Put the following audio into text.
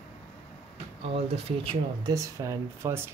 All the feature of this fan. First.